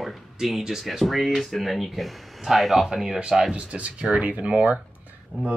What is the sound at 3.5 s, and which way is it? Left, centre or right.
Speech, right.